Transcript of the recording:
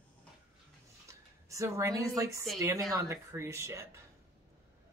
So Rennie's like standing on the cruise ship.